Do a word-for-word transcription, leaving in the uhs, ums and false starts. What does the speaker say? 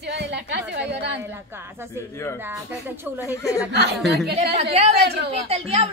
Se va de la casa y va llorando. De la casa, sí, linda. Creo que chulo es de la casa. Ay, no, que le pateaba la chipita el diablo.